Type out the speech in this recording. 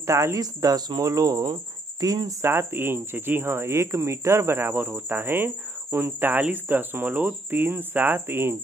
39.37 inch. जी हाँ, 1 metre बराबर होता है 39.37 इंच।